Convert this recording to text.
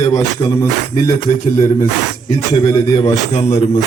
Başkanımız, milletvekillerimiz, ilçe belediye başkanlarımız,